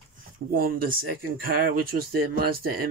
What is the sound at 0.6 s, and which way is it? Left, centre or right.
Speech, right.